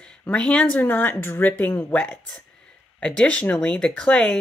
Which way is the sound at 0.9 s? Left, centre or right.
Left.